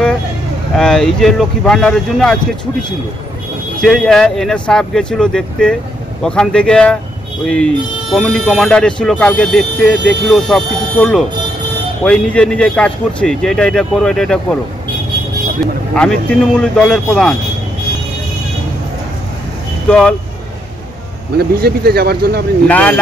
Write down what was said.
এই যে লক্ষ্মী ভাণ্ডারের জন্য আজকে ছুটি ছিল, সেই এনএস সাহেব গেছিলো দেখতে, ওখান থেকে ওই কমিউনিটি কমান্ডার এসেছিলো কালকে দেখতে, দেখলো, সব কিছু করলো। ওই নিজে নিজে কাজ করছে যে এটা এটা করো, এটা এটা করো। আমি তৃণমূল দলের প্রধান দল। মানে বিজেপিতে যাওয়ার জন্য আপনি না।